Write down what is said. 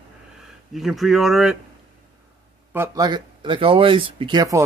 You can pre-order it. But like always, be careful.